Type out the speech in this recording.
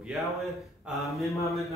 Biały, a my mamy.